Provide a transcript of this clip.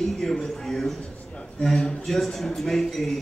Here with you, and just to make a